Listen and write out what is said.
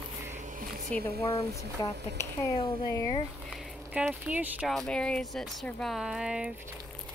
You can see the worms have got the kale there. Got a few strawberries that survived.